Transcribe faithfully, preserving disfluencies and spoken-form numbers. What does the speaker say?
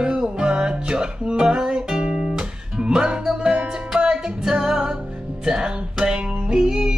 ว่าจดหมาย มันกำลังจะไปถึงเธอ ทางเพลงนี้